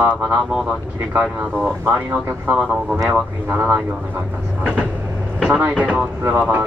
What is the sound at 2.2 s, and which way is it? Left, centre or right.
Speech, right.